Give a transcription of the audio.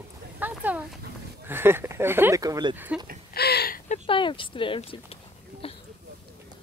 Ha, tamam. Hemen de kabul etti. Hep ben yapıştırıyorum çünkü.